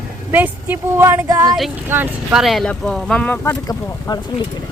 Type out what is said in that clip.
Best പോവാണ്. എനിക്ക് കാണിച്ചിട്ട് പറയാലോ. അപ്പോ മമ്മ പതുക്കെ പോ, അവിടെ ഫ്രണ്ടിൽ.